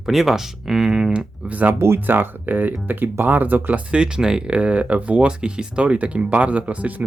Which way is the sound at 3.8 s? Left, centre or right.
Right.